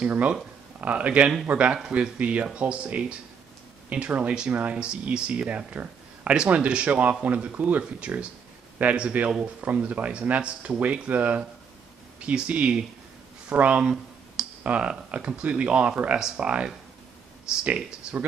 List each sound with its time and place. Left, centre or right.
0.0 s speech: centre